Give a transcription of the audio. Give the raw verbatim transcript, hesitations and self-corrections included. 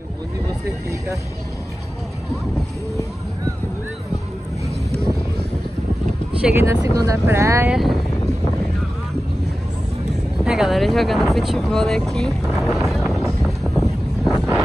E você fica. Cheguei na segunda praia. A galera jogando futebol aqui.